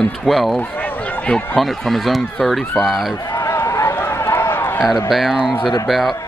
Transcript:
And 12, he'll punt it from his own 35. Out of bounds at about